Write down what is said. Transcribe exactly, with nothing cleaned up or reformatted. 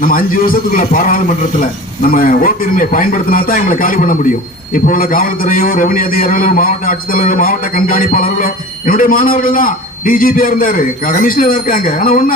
நம்ம அஞ்சு வருஷத்துக்குள்ள பாராளுமன்றத்துல நம்ம ஓட்டுரிமையை பயன்படுத்தினா தான் இவங்களை காலி பண்ண முடியும். இப்போ உள்ள காவல்துறையோ, ரெவன்யூ அதிகாரிகளோ, மாவட்ட ஆட்சித்தலைவரோ, மாவட்ட கண்காணிப்பாளர்களோ, என்னுடைய மாணவர்கள் தான். டிஜிபியா இருந்தாரு, கமிஷனரா இருக்காங்க. ஆனா ஒண்ணு.